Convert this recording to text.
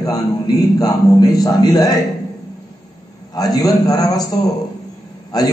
कानूनी कामों में शामिल है। आजीवन कारावास तो।